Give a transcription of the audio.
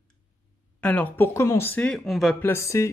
Alors pour commencer, on va placer